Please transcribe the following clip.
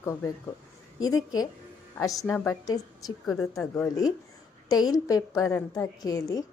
ಇದಕ್ಕೆ ಅರ್ಶಿನ ಬಟ್ಟೆ ಚಿಕ್ಕದು ತಗೊಳ್ಳಿ, ಟೈಲ್ ಪೇಪರ್ ಅಂತ ಕೇಳಿ.